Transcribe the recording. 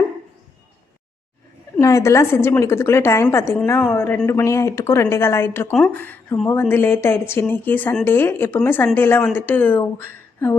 நான் இதெல்லாம் செஞ்சு முடிக்கிறதுக்குள்ளே டைம் பார்த்திங்கன்னா 2 மணி ஆகிட்டுருக்கும், 2:15 ஆகிட்ருக்கும். ரொம்ப வந்து லேட் ஆகிடுச்சு இன்றைக்கி சண்டே. எப்போவுமே சண்டேலாம் வந்துட்டு.